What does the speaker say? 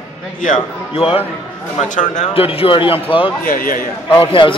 Yeah. You are? Am I turned down? Did you already unplug? Yeah. Okay, I was.